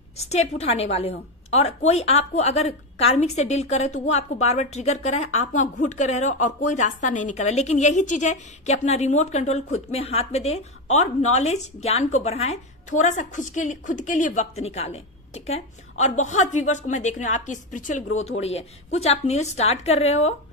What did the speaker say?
Step उठाने वाले हो। और कोई आपको अगर कार्मिक से डील करे तो वो आपको बार बार ट्रिगर कर रहा है, आप वहां घुट कर रह रहे हो और कोई रास्ता नहीं निकल रहा। लेकिन यही चीज है कि अपना रिमोट कंट्रोल खुद में हाथ में दे और नॉलेज ज्ञान को बढ़ाएं, थोड़ा सा खुद के लिए वक्त निकालें, ठीक है। और बहुत व्यूवर्स को मैं देख रही हूँ आपकी स्पिरिचुअल ग्रोथ हो रही है, कुछ आप न्यू स्टार्ट कर रहे हो।